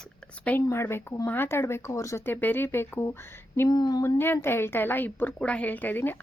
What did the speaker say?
Spend ಮಾಡಬೇಕು, ಮಾತಾಡಬೇಕು, ಅವ್ರ ಜೊತೆ ಬೆರಿಬೇಕು. ನಿಮ್ಮ ಮುನ್ನೆ ಅಂತ ಹೇಳ್ತಾ ಇಲ್ಲ, ಇಬ್ಬರು ಕೂಡ ಹೇಳ್ತಾ ಇದ್ದೀನಿ.